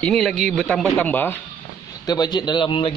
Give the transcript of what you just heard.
Ini lagi bertambah-tambah. Kita bajet dalam lagi.